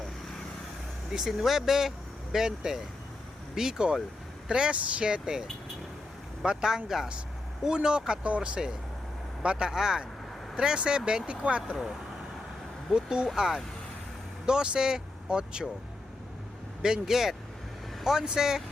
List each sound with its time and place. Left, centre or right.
1.3 s speech: centre; by 11.8 s right
12.9 s speech: centre
16.8 s speech: centre